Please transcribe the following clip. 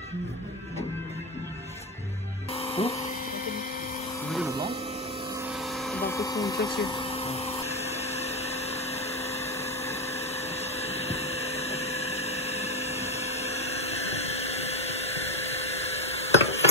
Who? You making a vlog? About fixing church here.